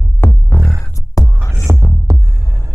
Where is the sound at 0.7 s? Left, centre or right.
Left.